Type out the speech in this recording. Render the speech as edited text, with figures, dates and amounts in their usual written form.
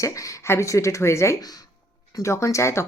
Habituated হয়ে যায়, যখন চায় তখন।